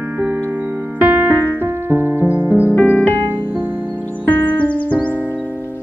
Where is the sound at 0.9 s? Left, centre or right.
Right.